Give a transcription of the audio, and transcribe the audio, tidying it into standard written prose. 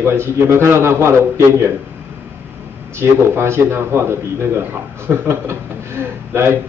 关系。有没有看到他画的边缘？结果发现他画的比那个好。来。